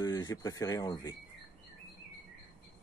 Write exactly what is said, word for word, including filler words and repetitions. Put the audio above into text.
J'ai préféré enlever.